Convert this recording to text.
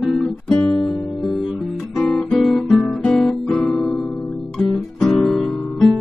(no speech)